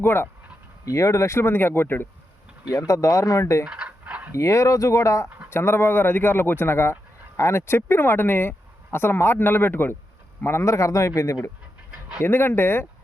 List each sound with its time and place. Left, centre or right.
0.0 s speech: left
0.9 s speech: left
2.7 s speech: left
3.7 s a sound: centre
4.4 s speech: left
5.5 s speech: left
12.2 s speech: left